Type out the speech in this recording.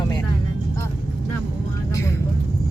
Mamaya. Damo mga gamot ko.